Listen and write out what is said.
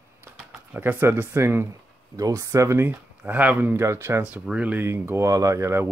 Like I said, this thing goes 70. I haven't got a chance to really go all out yet. I